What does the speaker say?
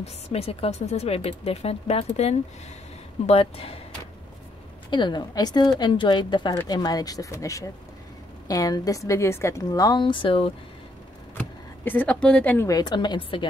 My circumstances were a bit different back then, but I don't know. I still enjoyed the fact that I managed to finish it. And this video is getting long, so is this uploaded anywhere? It's on my Instagram.